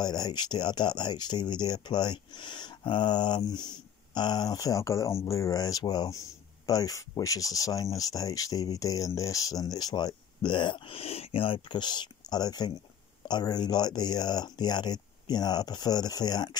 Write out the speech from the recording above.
The HD, I doubt the HDVD will play. I think I've got it on Blu-ray as well, both, which is the same as the HDVD and this, and it's like, bleh, you know, because I don't think I really like the added, you know, I prefer the theatrical.